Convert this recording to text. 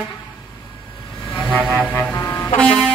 (no speech)